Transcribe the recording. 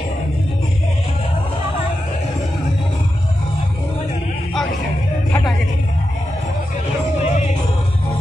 हटा के।